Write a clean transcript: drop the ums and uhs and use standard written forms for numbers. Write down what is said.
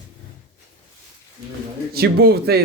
Чи був цей